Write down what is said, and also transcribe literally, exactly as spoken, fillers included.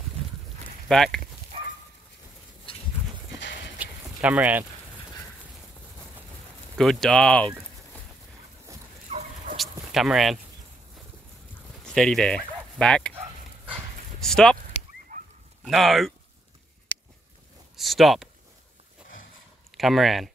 Back. Come around. Good dog. Come around. Steady there. Back. Stop. No. Stop. Come around.